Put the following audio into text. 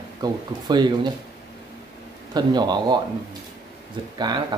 Câu cực phê các bác nhé. Thân nhỏ gọn, giật cá.